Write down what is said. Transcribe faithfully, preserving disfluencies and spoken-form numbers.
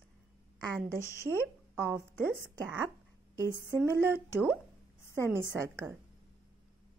And the shape of this cap is similar to semicircle.